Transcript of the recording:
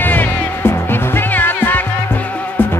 Die Finger placken.